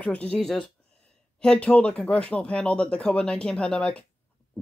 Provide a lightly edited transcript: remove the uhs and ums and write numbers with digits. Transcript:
Diseases, had told a congressional panel that the COVID-19 pandemic.